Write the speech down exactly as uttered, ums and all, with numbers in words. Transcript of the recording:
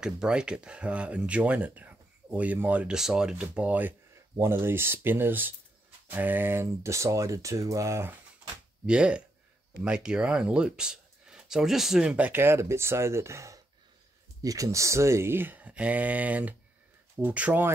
Could break it uh, and join it, or you might have decided to buy one of these spinners and decided to uh, yeah, make your own loops. So I'll just zoom back out a bit so that you can see, and we'll try.